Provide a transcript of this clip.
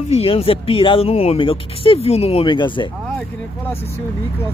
9 anos é pirado no Ômega. O que que você viu no Ômega, Zé? Ah, é que nem falar, assisti o Nicolas.